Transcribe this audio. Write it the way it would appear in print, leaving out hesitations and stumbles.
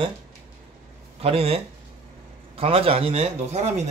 가리네. 강아지 아니네. 너 사람이네.